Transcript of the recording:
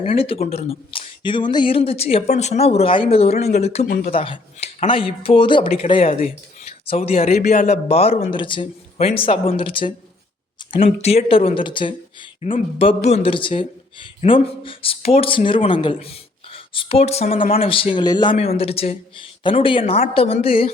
நினைத்து கொண்டிருந்தோம். இது வந்து இருந்துச்சு எப்போன்னு சொன்னால் ஒரு 50 வருடங்களுக்கு முன்பதாக. ஆனால் இப்போது அப்படி கிடையாது. சவுதி அரேபியாவில் பார் வந்துருச்சு, ஒயின் ஷாப் வந்துருச்சு, இன்னும் தியேட்டர் வந்துருச்சு, இன்னும் பப் வந்துருச்சு, இன்னும் ஸ்போர்ட்ஸ் நிறுவனங்கள், ஸ்போர்ட்ஸ் சம்மந்தமான விஷயங்கள் எல்லாமே வந்துடுச்சு. தன்னுடைய நாட்டை வந்து.